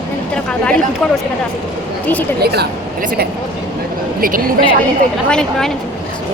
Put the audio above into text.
ಈ ಥರ ಗಾಡಿ ಕುತ್ಕೊಂಡು ಓಡಿಸ್ಬೇಕಂತ ಆಸೆ. Three seater. Royal Enfield.